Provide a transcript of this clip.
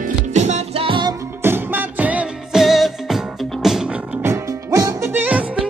Did my time, took my chances. Went the distance.